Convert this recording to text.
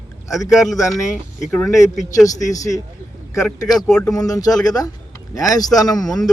అధికారులు దాన్ని ఇక్కడ ఉండే పిక్చర్స్ తీసి కరెక్ట్గా కోర్టు ముందు ఉంచాలి కదా, న్యాయస్థానం ముందు.